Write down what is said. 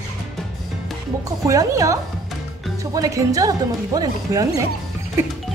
모카 고양이야? 저번에 갠 줄 알았더만 이번엔 또 고양이네.